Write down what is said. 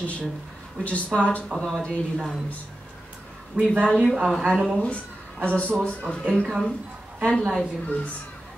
Which is part of our daily lives. We value our animals as a source of income and livelihoods.